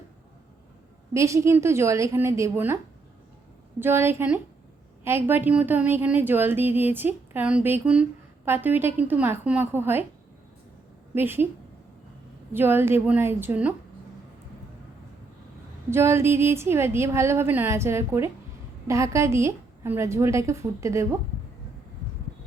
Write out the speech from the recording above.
বেশি কিন্তু জল এখানে দেব না। জল এখানে এক বাটি মতো আমি এখানে জল দিয়ে দিয়েছি, কারণ বেগুন পাতুরিটা কিন্তু মাখো মাখো হয়, বেশি জল দেব না এর জন্য। জল দিয়ে দিয়েছি। এবার দিয়ে ভালোভাবে নাড়াচাড়া করে ঢাকা দিয়ে আমরা ঝোলটাকে ফুটতে দেব।